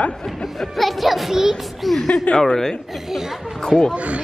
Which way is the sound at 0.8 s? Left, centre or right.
Centre.